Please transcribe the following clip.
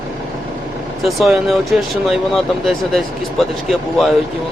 Ця соя не очищена, і вона там десь на десь якісь патички бувають, і